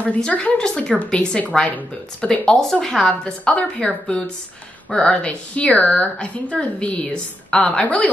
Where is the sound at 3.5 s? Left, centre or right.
Left.